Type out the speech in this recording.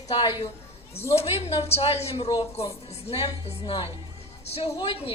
Вітаю з новим навчальним роком, з Днем знань. Сьогодні.